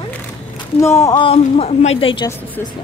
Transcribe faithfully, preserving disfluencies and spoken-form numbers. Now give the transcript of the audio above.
No, um, my digestive system.